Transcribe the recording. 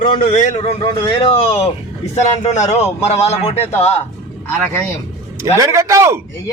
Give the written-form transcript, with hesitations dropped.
2000 2000 ఇస్తానంటున్నారు, మరి వాళ్ళ కొట్టేస్తావా? దేనికెత్తావు?